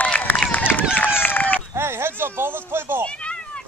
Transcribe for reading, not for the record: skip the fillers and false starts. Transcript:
Hey, heads up, ball. Let's play ball.